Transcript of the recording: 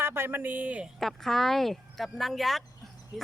อภัยมณี กับใคร กับนางยักษ์